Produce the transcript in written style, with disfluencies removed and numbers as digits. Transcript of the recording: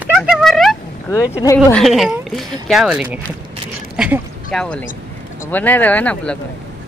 क्या बोल रहे? कुछ नहीं बोल रहे। क्या बोलेंगे, क्या बोलेंगे, बने रहो ना ब्लॉग में।